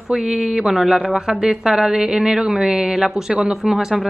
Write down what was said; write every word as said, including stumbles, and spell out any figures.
Fui, bueno, en las rebajas de Zara de enero, que me la puse cuando fuimos a San Francisco.